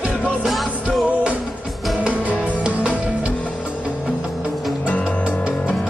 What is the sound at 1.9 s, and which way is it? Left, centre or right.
Music, right.